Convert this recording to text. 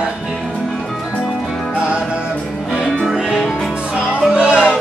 I knew. I'd have a never-ending song.